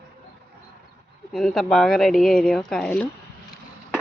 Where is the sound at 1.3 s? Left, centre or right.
Centre.